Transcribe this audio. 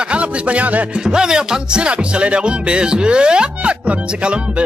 Please mañana, לאמיר טאנצן א ביסעלע די רומבע, קלאקצע קאלומבע.